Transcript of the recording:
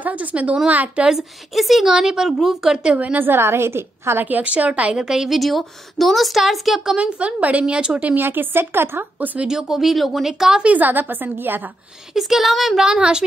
था, जिसमें दोनों एक्टर्स इसी गाने पर ग्रूव करते हुए नजर आ रहे थे। हालांकि अक्षय और टाइगर का ये वीडियो दोनों स्टार्स की अपकमिंग फिल्म बड़े मियां छोटे मियां के सेट का था। उस वीडियो को भी लोगों ने काफी ज्यादा पसंद किया था। इसके अलावा इमरान हाशमी।